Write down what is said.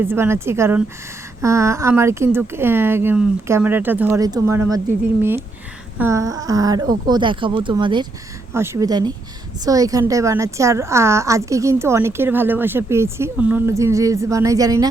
বানাচ্ছি, কারণ আমার কিন্তু ক্যামেরাটা ধরে তোমার আমার দিদির মেয়ে, আর ওকেও দেখাবো তোমাদের, অসুবিধা নেই। সো এখানটায় বানাচ্ছি। আর আজকে কিন্তু অনেকের ভালোবাসা পেয়েছি, অন্য অন্য দিন রিলস বানাই জানি না।